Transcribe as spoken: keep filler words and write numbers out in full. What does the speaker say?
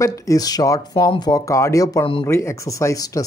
P E T is short form for cardiopulmonary exercise test.